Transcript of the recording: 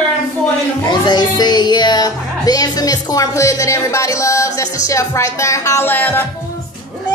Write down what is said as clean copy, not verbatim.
As they see, yeah. The infamous corn pudding that everybody loves. That's the chef right there. Holla at her.